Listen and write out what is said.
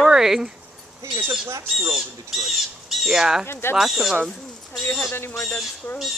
Boring. Hey, you guys have black squirrels in Detroit. Yeah, And dead squirrels. lots of them. Have you had any more dead squirrels?